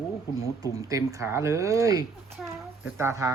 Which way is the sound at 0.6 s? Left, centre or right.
Centre.